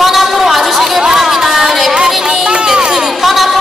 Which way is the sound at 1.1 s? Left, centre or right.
Centre.